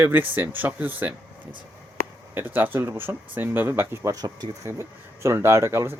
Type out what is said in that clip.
Fabric same, সব কিছু same. এটা হচ্ছে আঁচলের পোর্শন, সেমভাবে বাকি পার্ট সব ঠিক থাকবে। চলুন, ডাটাটা কালার আছে।